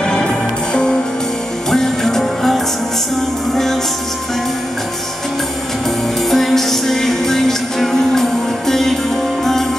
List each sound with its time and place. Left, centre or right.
1.7 s music: centre
6.3 s music: centre